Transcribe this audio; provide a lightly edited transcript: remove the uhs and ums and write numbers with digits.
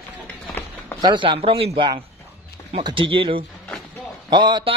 Terus lamprong imbang. Mak gedhe iki lho. Oh, tak.